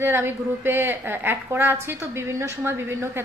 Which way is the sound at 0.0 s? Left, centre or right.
Right.